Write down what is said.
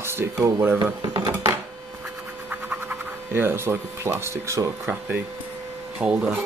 Plastic or whatever. Yeah, it's like a plastic sort of crappy holder.